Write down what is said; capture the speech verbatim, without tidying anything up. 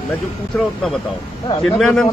मैं जो पूछ रहा हूँ उतना बताओ। चिन्मयानंद।